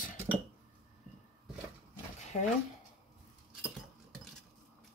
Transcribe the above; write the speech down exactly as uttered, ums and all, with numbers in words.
Okay.